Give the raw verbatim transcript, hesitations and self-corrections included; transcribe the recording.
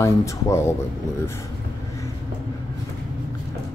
nine twelve, I believe.